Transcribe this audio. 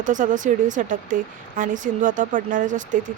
आता सीडी सटकते आणि सिंधू आता पडणारच असते. ती.